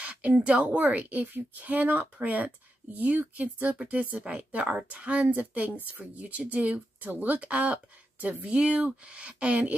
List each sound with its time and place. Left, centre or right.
0.0 s speech: right